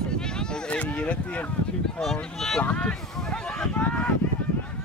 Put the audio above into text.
You literally have two corners in the flat.